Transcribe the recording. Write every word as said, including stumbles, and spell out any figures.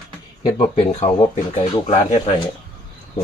เฮ็ดบ่เป็นเขาบ่เป็นไก่ลูกหลานเฮ็ดให้